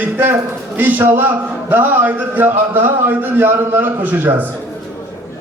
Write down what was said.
Birlikte inşallah daha aydın yarınlara koşacağız.